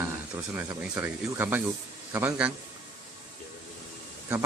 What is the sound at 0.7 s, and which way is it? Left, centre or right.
Speech, centre.